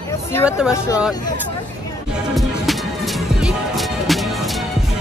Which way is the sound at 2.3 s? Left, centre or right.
Centre.